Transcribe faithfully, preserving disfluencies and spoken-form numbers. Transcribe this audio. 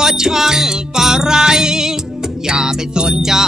ช่างปะไร อย่าไปสนใจ